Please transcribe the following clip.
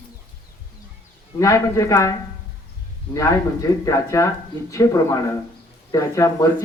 न्याय म्हणजे काय? न्याय म्हणजे त्याच्या इच्छेप्रमाणे, त्याच्या मर्जी.